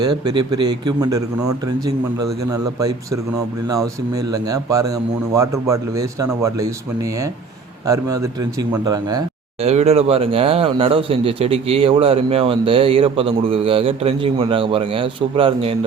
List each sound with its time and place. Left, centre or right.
1.6 s a man's voice: centre
9.6 s speech: right